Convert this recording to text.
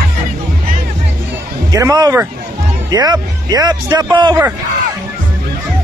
Get him over. Yep, step over.